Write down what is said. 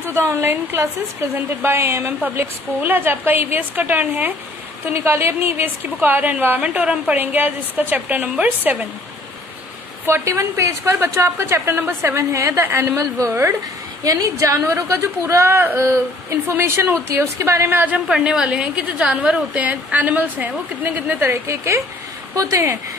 To the online classes presented by AMM Public School. आज आपका EVS का turn है, तो निकालिए अपनी EVS की book our environment और हम पढ़ेंगे आज इसका chapter number 7। 41 page पर बच्चों आपका चैप्टर नंबर 7 है the animal world, यानी जानवरों का जो पूरा इंफॉर्मेशन होती है उसके बारे में आज हम पढ़ने वाले हैं कि जो जानवर होते हैं, एनिमल्स हैं, वो कितने कितने तरह के होते हैं।